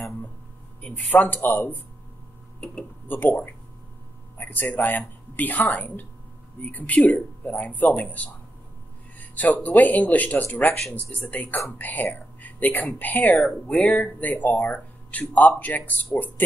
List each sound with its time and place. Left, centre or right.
0.8 s speech: left
3.1 s speech: left
9.3 s speech: left